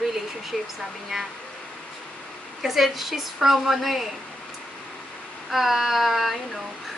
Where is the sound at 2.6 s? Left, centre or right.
Centre.